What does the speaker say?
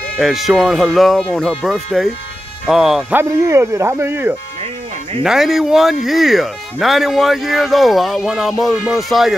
And showing her love on her birthday. How many years is it? How many years? 91 years. 91 years old. One of our mothers, Mother.